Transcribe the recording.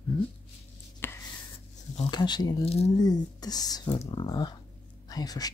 Så de kanske är lite svullna. Det här är första.